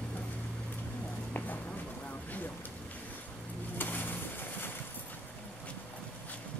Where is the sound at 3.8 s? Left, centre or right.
Left.